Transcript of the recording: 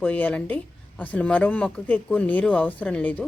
పోయాలండి. అసలు మరువం మొక్కకి ఎక్కువ నీరు అవసరం లేదు.